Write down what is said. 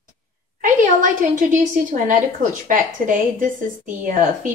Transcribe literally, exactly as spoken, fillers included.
Hi there, I'd like to introduce you to another Coach bag today. This is the uh,